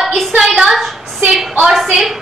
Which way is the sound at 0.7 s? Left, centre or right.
Centre.